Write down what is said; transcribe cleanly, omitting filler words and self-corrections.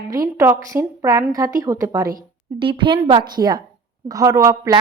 Toxin প্রাণঘাতী হতে পারে। ডিফেনবাখিয়া ঘরোয়া।